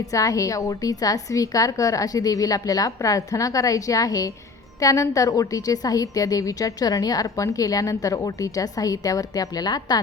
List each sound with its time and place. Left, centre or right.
0.0 s a woman's voice: left